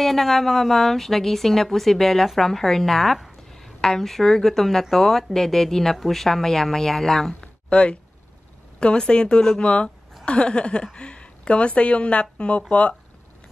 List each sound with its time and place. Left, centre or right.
0.0 s speech: centre
7.3 s a sound: left
8.7 s speech: left